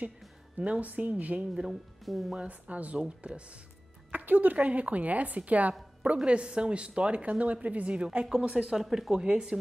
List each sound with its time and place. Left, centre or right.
0.6 s a woman's voice: right
1.5 s speech: centre
2.3 s a woman's voice: right
4.1 s a woman's voice: right; by 8.8 s centre
8.8 s speech: centre
9.1 s speech: centre